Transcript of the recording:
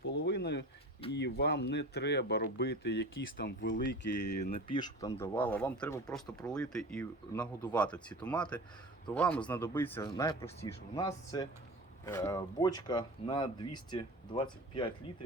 І вам не треба робити якийсь там великий напір, щоб там давало. Вам треба просто пролити і нагодувати ці томати, то вам знадобиться найпростіше. У нас це бочка на 225 літрів.